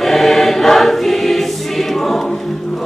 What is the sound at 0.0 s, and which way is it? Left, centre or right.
Choir, centre.